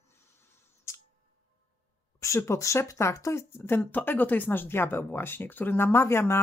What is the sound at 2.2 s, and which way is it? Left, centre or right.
Speech, left.